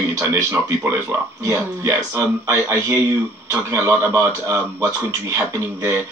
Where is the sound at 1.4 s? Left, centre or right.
Right.